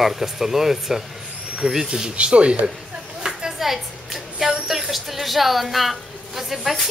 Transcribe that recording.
Жарко становится. Как вы видите, что, Игорь? Забыла сказать, я вот только что лежала возле бассейна.